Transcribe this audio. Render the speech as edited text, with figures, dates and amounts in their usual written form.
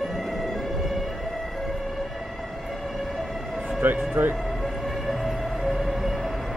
Straight, straight.